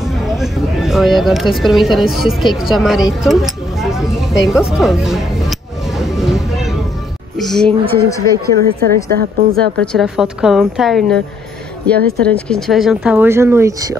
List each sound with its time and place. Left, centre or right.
0.0 s speech: centre
3.3 s a sound: centre
4.7 s music: centre
7.3 s speech: centre
8.6 s a woman's voice: right
9.8 s speech: centre